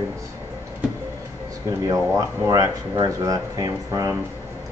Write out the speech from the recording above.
It's going to be a lot more action cards where that came from.